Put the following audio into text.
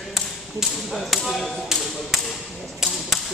He doesn't like it. I was trying to.